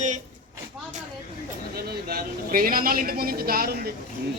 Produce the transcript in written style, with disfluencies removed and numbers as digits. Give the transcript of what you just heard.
ప్రవీణ్ అన్న వాళ్ళ ఇంటి ముందు నుంచి దారి ఉంది.